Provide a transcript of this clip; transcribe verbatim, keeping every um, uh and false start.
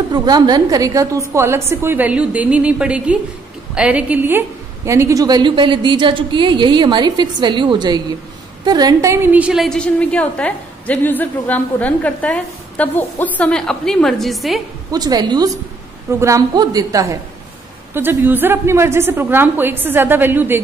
Program run करेगा तो उसको अलग से कोई वैल्यू देनी नहीं पड़ेगी एरे के लिए, यानी कि जो वैल्यू पहले दी जा चुकी है यही हमारी फिक्स वैल्यू हो जाएगी। तो run time initialisation में क्या होता है, जब यूजर प्रोग्राम को रन करता है तब वो उस समय अपनी मर्जी से कुछ वैल्यूज प्रोग्राम को देता है। तो जब यूजर अपनी मर्जी से प्रोग्राम को एक से ज्यादा वैल्यू देगा।